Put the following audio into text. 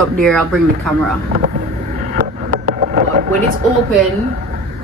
Up there, I'll bring the camera. But when it's open,